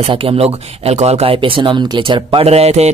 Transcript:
जैसा कि हम लोग अल्कोहल का आईयूपीएसी नॉमेनक्लेचर पढ़ रहे थे।